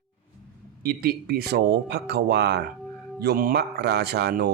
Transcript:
Itipi so bhagavā yamarājāno.